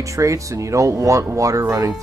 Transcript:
Nitrates, and you don't want water running